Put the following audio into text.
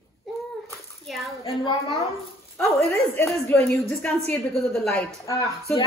Yeah. And Mom? Oh, it is glowing. You just can't see it because of the light. So